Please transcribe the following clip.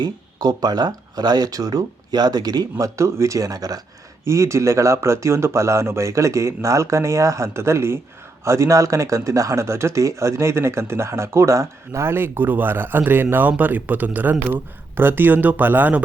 ಕೊಪ್ಪಳ, ರಾಯಚೂರು, ಯಾದಗಿರಿ ಮತ್ತು ವಿಜಯನಗರ ಈ ಜಿಲ್ಲೆಗಳ ಪ್ರತಿಯೊಂದು ಫಲಾನುಭವಿಗಳಿಗೆ ನಾಲ್ಕನೆಯ ಹಂತದಲ್ಲಿ 14ನೇ ಕಂತಿನ ಹಣದ ಜೊತೆ 15ನೇ ಕಂತಿನ ಹಣ ಕೂಡ ನಾಳೆ ಗುರುವಾರ, ಅಂದರೆ ನವೆಂಬರ್ 21ರಂದು ಪ್ರತಿಯೊಂದು ಫಲಾನುಭವಿ.